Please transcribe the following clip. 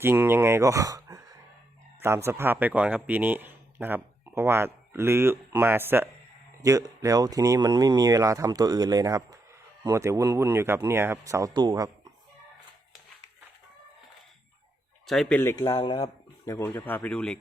จริงยังไงก็ ตามสภาพไปก่อนครับปีนี้นะครับ เพราะว่ารื้อมาซะ เยอะแล้วทีนี้มันไม่มีเวลาทำตัวอื่นเลยนะครับ มัวแต่วุ่นๆอยู่กับเนี่ยครับเสาตู้ครับ ใช้เป็นเหล็กรางนะครับ เดี๋ยวผมจะพาไปดูเหล็ก